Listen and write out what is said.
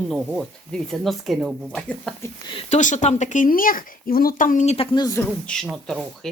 Ногу. От, дивіться, носки не обуваю. То, що там такий мех, і воно там мені так незручно трохи.